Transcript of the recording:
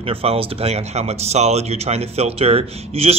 Funnels depending on how much solid you're trying to filter. You just